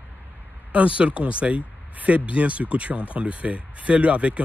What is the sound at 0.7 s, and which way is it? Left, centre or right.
Speech, right.